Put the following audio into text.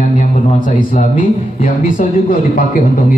Yang bernuansa Islami yang bisa juga dipakai untuk.